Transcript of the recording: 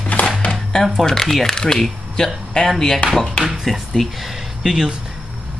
And for the PS3 and the Xbox 360, you use